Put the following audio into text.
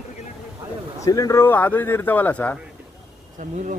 Cylinder ಅದು ಇದು ಇರ್ತಾವಲ್ಲ ಸರ್.